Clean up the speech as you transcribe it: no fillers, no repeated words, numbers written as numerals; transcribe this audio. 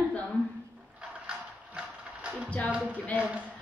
Good job with your meds.